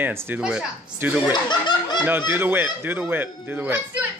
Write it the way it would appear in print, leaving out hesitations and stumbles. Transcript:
Dance, do the whip. Do the whip. No, do the whip. Do the whip. Do the whip. Let's do it.